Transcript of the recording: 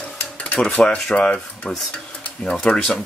Put a flash drive with, you know, 30-something